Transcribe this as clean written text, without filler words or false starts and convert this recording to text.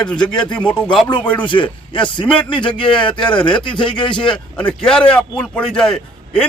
જગ્યાએથી મોટું ગાબડું પડ્યું છે, ત્યાં સિમેન્ટની જગ્યાએ અત્યારે રેતી થઈ ગઈ છે અને ક્યારે આ પુલ પડી જાય.